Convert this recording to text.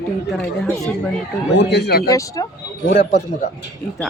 ಈ ಥರ ಇದೆ. ಹಸು ಬಂದ್ಬಿಟ್ಟು 3 ಕೆಜಿ. ಎಷ್ಟು? 170 ಮಗ. ಈ ಥರ.